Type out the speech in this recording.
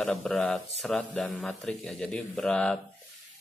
Berat serat dan matrik ya. Jadi berat